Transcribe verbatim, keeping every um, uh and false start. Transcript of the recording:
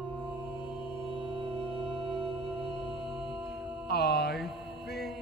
I think.